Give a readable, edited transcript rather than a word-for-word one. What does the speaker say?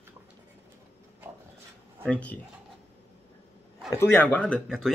Aqui. É tudo em aguada? É tudo.